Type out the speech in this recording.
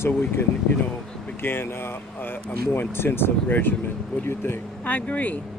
So we can, begin a more intensive regimen. What do you think? I agree.